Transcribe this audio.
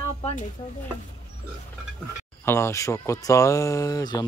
Ho los suav kua txob, yuav.